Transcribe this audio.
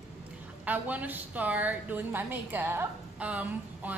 I want to start doing my makeup on.